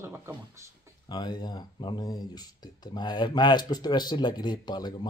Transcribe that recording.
Se vaikka maksuukin. Ai jaa, no niin justi. Että mä en edes pysty edes sillä kilpailemaan, kun mä